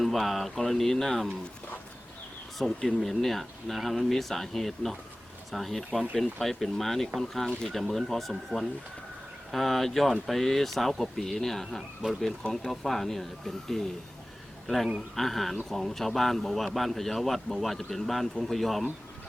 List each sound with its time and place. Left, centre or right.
0.0 s a man's voice: centre
2.6 s a man's voice: centre
12.0 s speech: right
12.5 s a man's voice: centre
15.1 s a man's voice: centre